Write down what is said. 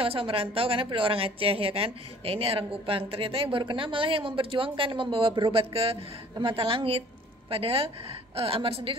Sama-sama merantau karena beliau orang Aceh ya kan. Ya ini orang Kupang. Ternyata yang baru kena malah yang memperjuangkan membawa berobat ke Mata Langit. Padahal Amar sendiri.